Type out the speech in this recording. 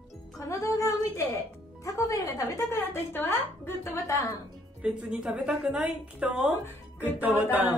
この動画を見てタコベルが食べたくなった人はグッドボタン、別に食べたくない人もグッドボタン。